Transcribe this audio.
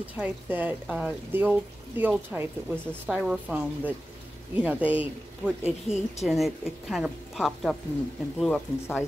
The type that the old type that was a styrofoam that, you know, they put it heat and it kind of popped up and blew up in size.